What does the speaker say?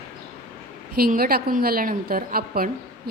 हिंग टाकून झाल्यानंतर आपण.